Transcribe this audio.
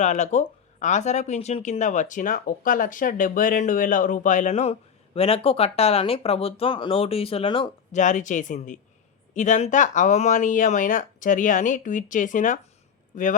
ఆసరా pension కింద వచ్చిన 1,72,000 రూపాయలను వెనక్కు కట్టాలని ప్రభుత్వం నోటీసులను జారీ చేసింది. ఇదంతా అవమానీయమైన చర్య అని ట్వీట్ చేసిన.